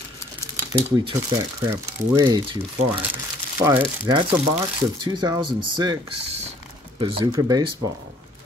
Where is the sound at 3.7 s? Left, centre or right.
Centre.